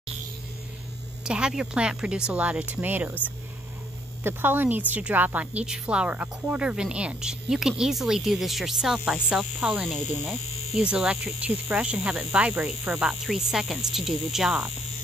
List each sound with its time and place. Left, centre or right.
1.2 s speech: centre; by 3.2 s right
4.2 s a woman's voice: right; by 9.4 s centre
9.6 s a woman's voice: right
9.8 s hum: centre
11.0 s speech: centre